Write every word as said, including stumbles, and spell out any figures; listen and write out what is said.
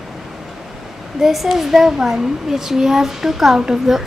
This is the one which we have took out of the